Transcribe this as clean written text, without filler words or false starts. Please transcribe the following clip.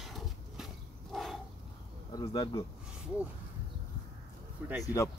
How does that go? Full tight. Sit up.